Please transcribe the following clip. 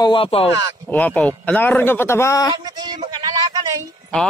Wapaw. Wapaw. Ano karon nga pataba? Mga lalakan eh.